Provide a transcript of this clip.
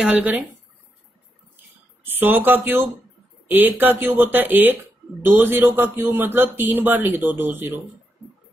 हल करें। 100 का क्यूब, 1 का क्यूब होता है 1, 2 0 का क्यूब मतलब 3 बार लिख दो 2 0।